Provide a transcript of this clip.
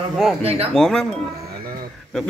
Ngon lắm.